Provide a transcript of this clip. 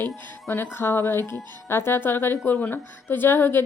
মানে খাওয়া হবে আর কি, রাতে আর তরকারি করবো না। তো যাই হোক।